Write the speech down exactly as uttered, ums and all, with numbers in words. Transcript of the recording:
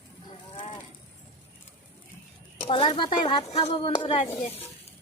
কলার পাতায় ভাত খাবো বন্ধুরা আজকে।